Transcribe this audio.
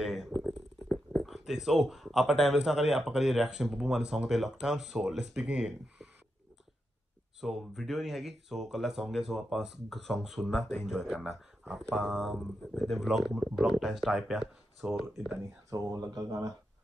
تے سو آپاں ٹائم ویسٹ نہ کریے، آپاں کریے ری ایکشن ببو مان Song تے lockdown۔ So let's begin. So video نہیں ہیگی، سو کلا Song ہے۔ سو آپاں Song سننا تے انجوائے کرنا۔ آپاں ایہدے ولاگ ٹائپ آ، سو ایداں نہیں۔ سو لگا گانا۔